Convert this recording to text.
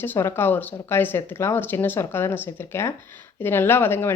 சொரக்காய், ஒரு சொரக்காயை சேர்த்துக்கலாம். ஒரு சின்ன சொரக்காய் தான் நான் சேர்த்துருக்கேன். இது நல்லா வதங்க.